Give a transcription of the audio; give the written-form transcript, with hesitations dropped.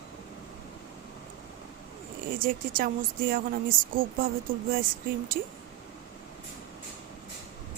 এই যে একটি চামচ দিয়ে এখন আমি স্কুপভাবে তুলবো আইসক্রিমটি।